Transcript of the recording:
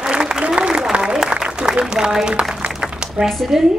I would now like to invite President